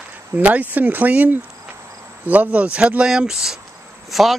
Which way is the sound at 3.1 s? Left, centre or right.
Centre.